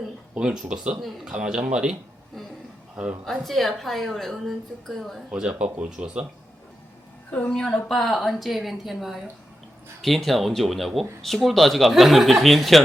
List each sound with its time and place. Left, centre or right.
0.3 s speech: centre
3.2 s a woman's voice: centre
5.3 s speech: centre
7.3 s a woman's voice: left
7.5 s a woman's voice: centre